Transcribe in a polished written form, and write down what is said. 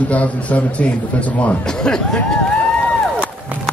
2017 defensive line.